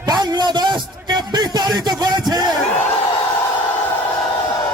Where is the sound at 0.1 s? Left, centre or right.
Right.